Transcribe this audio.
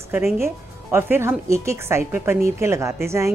करेंगे और फिर हम एक एक साइड पे पनीर के लगाते जाएंगे।